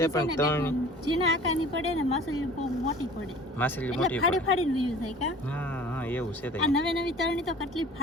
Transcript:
પણ તરણી. જેના આકારની પડે ને માછલી બહુ મોટી પડે. એટલે માછલી મોટી પડે. ફાડી ફાડીને વયું જાય કા. હા, એવું છે. આ નવી નવી તરણી તો કેટલી.